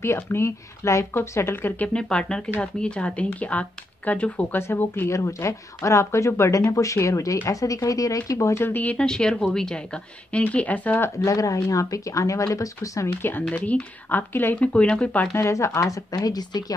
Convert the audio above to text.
भी अपनी लाइफ को अब सेटल करके अपने पार्टनर के साथ में ये चाहते हैं कि आपका जो फोकस है वो क्लियर हो जाए और आपका जो बर्डन है वो शेयर हो जाए। ऐसा दिखाई दे रहा है कि बहुत जल्दी ये ना शेयर हो भी जाएगा, यानी कि ऐसा लग रहा है यहाँ पे कि आने वाले बस कुछ समय के अंदर ही आपकी लाइफ में कोई ना कोई पार्टनर ऐसा आ सकता है जिससे कि।